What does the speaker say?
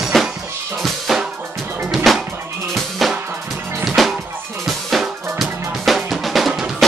Showstopper, flow proper, head knocker, beat scholar, ass popper, do my thing.